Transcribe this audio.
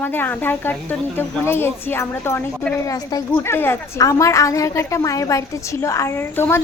আমাদের আধার কার্ড তো নিতে ভুলে গেছি, আমরা তো অনেক দূরের রাস্তায় ঘুরতে যাচ্ছি। আমার আধার কার্ডটা মায়ের বাড়িতে ছিল। আর তোমাদের।